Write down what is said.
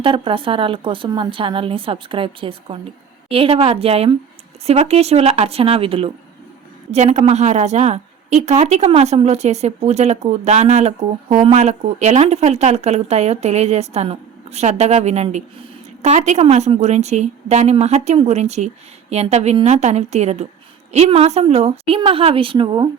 ఇతర ప్రసారాల కోసం మన ఛానల్ని సబ్స్క్రైబ్ చేసుకోండి. 7వ అధ్యాయం శివకేశవుల అర్చనా విధులు. జనక మహారాజా, ఈ కార్తీక మాసంలో చేసే పూజలకు, దానాలకు, హోమాలకు ఎలాంటి ఫలితాలు కలుగుతాయో తెలియజేస్తాను, శ్రద్ధగా వినండి. కార్తీక మాసం గురించి, దాని మహత్యం గురించి ఎంత విన్నా తనివి తీరదు. ఈ మాసంలో శ్రీ మహావిష్ణువు